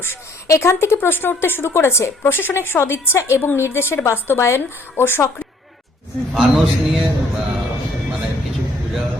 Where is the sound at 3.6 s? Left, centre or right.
Left.